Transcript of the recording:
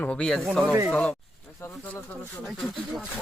হবি আজ, চলো, চলো। চলো, চলো, চলো, চলো।